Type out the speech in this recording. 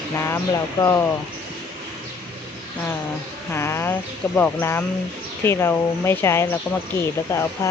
น้ำเราก็ หากระบอกน้ำที่เราไม่ใช้เราก็มากรีดแล้วก็เอาผ้า